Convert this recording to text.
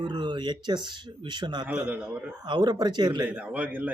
ಇವರು HS Vishwanath. ಹೌದೌದು, ಅವರು ಅವರ ಪರಿಚಯ ಇರಲಿಲ್ಲ. ಇಲ್ಲ, ಅವಾಗೆಲ್ಲ.